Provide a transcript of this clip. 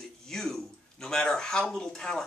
That you, no matter how little talent